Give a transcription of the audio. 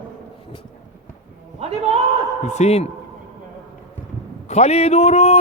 Hüseyin. Kaleye doğru.